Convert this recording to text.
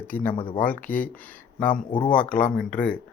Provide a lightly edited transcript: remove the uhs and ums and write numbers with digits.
நமது வாழ்க்கையை நாம் உருவாக்கலாம் என்று.